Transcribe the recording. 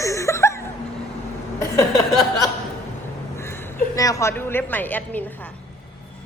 แนวขอดูเล็บใหม่แอดมินค่ะ